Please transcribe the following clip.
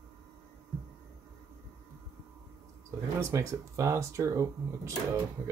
So I think this makes it faster. Oh, which we